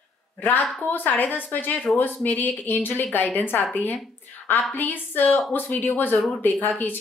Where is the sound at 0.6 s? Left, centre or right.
Left.